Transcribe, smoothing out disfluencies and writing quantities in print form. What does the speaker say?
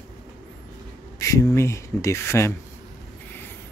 Fumée de femme.